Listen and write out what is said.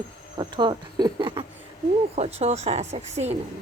ขอโทษ อู้ ขอโชว์ขาเซ็กซี่หน่อย